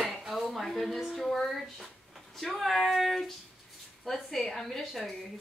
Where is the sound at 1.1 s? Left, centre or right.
Centre.